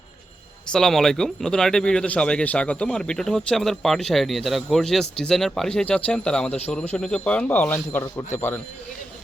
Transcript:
আসসালামু আলাইকুম, নতুন আরেকটি ভিডিওতে সবাইকে স্বাগতম। আর ভিডিওটা হচ্ছে আমাদের পার্টি শাড়ি নিয়ে। যারা gorgeous designer party sari চাচ্ছেন তারা আমাদের শোরুমে এসে নিতে পারেন বা অনলাইন থেকে অর্ডার করতে পারেন।